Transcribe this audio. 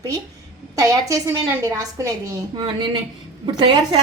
తయారు చేసినవేనండి రాసుకునేది. నేను ఇప్పుడు తయారు.